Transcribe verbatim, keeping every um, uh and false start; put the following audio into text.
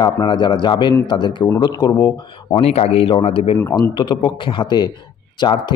আপনারা যারা যাবেন তাদেরকে অনুরোধ করব অনেক আগেই রওনা দেবেন, অন্ততপক্ষে হাতে চার থেকে।